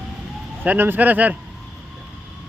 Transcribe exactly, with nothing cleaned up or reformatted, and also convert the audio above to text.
Sir ನಮಸ್ಕಾರ sir.